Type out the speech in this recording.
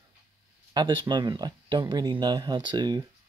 At this moment, I don't really know how to